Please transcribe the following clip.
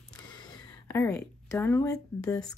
All right, done with this